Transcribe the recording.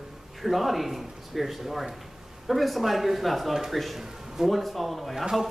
You're not eating spiritually, are you? Maybe there's somebody here tonight that's not a Christian, the one that's fallen away. I hope